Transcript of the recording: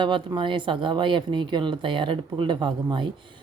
കഥാപാത്രമായ സഖാവായി അഭിനയിക്കാനുള്ള തയ്യാറെടുപ്പുകളുടെ ഭാഗമായി.